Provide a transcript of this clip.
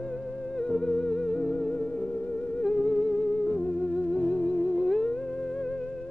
(no speech)